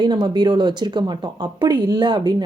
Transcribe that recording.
நம்ம பீரோவில் வச்சுருக்க மாட்டோம். அப்படி இல்லை அப்படின்னு.